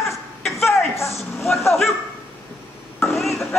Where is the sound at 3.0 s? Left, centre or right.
Centre.